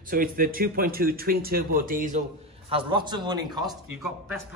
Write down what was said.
So it's the 2.2 twin turbo diesel, has lots of running cost. You've got best